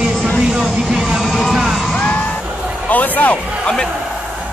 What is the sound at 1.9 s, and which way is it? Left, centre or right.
Music, left.